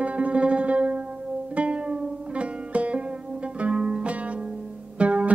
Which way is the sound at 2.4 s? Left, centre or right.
Right.